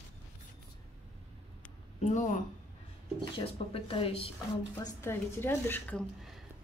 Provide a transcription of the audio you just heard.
Но сейчас попытаюсь вам поставить рядышком.